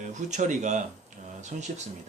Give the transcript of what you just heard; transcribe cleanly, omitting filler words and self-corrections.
후처리가 손쉽습니다.